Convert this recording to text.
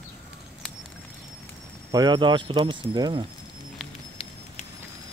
Bayağı da ağaç budamışsın değil mi?